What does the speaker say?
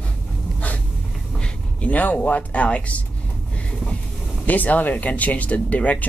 You know what, Alex? This elevator can change the direction.